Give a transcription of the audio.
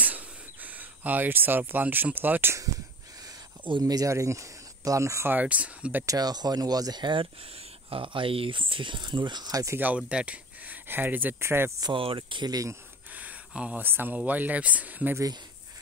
It's our plantation plot. We measuring plant heights, but when was here, I figure out that here is a trap for killing some wildlife maybe.